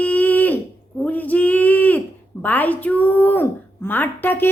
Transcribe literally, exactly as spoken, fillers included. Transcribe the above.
Kuljit, Baichung, মাঠটাকে।